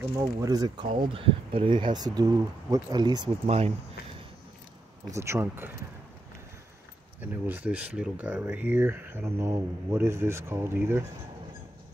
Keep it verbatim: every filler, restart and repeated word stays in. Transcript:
Don't know what is it called, but it has to do with, at least with mine, was the trunk. And it was this little guy right here. I don't know what is this called either.